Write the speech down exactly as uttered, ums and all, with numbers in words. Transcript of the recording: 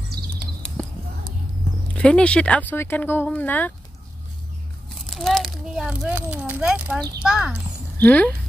Finish it up so we can go home na. Maybe I'm bringing a big one fast. Hmm?